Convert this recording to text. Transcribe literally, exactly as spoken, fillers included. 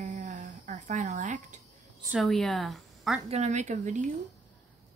Uh, our final act. So we uh, aren't gonna make a video.